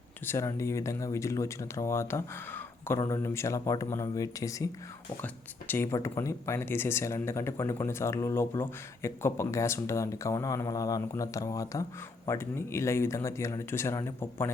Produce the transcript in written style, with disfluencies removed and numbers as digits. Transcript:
చూసారండి, ఈ విధంగా విజిల్ వచ్చిన తర్వాత ఒక 2 నిమిషాల పాటు మనం వెయిట్ చేసి ఒక చేయి పట్టుకొని పైన తీసేసేయాలి. ఎందుకంటే కొన్నిసార్లు లోపల ఎక్కువ గ్యాస్ ఉంటుందండి. కావున మనం అలా అనుకున్న తర్వాత వాటిని ఇలా ఈ విధంగా తీయాలండి. చూసారండి, పప్పు అనేది.